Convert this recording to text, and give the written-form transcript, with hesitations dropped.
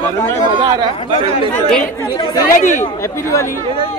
मजा आ रहा है। Happy Diwali.